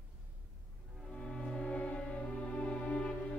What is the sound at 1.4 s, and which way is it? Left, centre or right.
Music, centre.